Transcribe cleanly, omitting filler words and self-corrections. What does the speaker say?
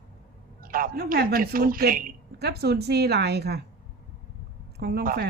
ครับ น้องแพทย์บัน07กับ04หลายค่ะ ของน้องแฟด